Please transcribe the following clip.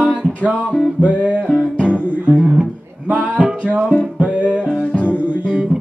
Might come back to you, might come back to you.